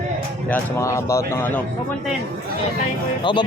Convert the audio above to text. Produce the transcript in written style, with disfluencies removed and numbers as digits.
Yan, sa mga about ng ano. Oh,